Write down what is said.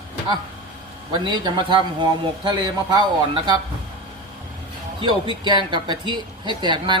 อ่ะ วันนี้จะมาทำห่อหมกทะเลมะพร้าวอ่อนนะครับ เคี่ยวพริกแกงกับกะทิให้แตกมัน